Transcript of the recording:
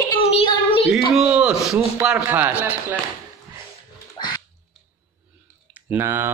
Ego super fast. Now.